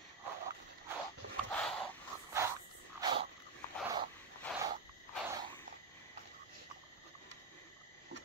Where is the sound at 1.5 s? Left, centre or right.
Centre.